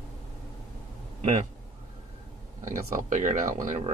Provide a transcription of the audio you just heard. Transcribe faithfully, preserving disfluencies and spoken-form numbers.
Yeah. I guess I'll figure it out whenever.